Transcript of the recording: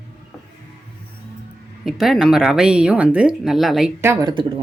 இப்போ நம்ம ரவையையும் வந்து நல்லா லைட்டாக வறுத்துக்கிடுவோம்.